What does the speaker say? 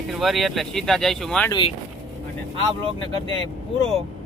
વરી એટલે સીધા જઈશું માંડવી. અને આ બ્લોગને કરી દે પૂરો.